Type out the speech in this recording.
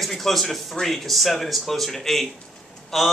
Be closer to 3 because 7 is closer to 8.